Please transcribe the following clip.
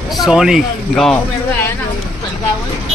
सोनी गांव।